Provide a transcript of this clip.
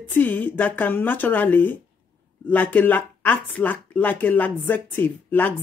Tea that can naturally act like a laxative.